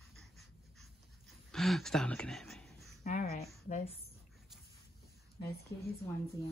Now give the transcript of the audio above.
Stop looking at me. All right, let's get his onesie.